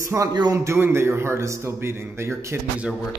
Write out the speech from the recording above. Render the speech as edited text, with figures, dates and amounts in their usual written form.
It's not your own doing that your heart is still beating, that your kidneys are working.